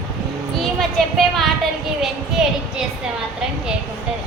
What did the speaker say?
ఈమె చెప్పే మాటలకి వెంకి ఎడిట్ చేస్తే మాత్రం కేక్ ఉంటుంది.